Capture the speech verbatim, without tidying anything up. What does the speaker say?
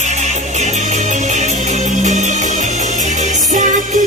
Satu.